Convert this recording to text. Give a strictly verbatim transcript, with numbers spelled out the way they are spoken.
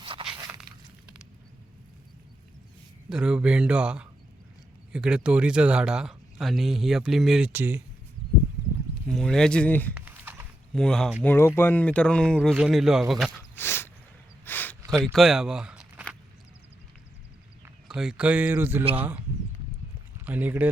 तर भेंडो हा, इकडे तोरीचं झाड हा आणि ही आपली मिरची, मुळ्याची मुळ हा मुळो पण मित्रांनो रुजून इलो हा बघा. खय खय हा बा, खय खय रुजलो हा. आणि इकडे.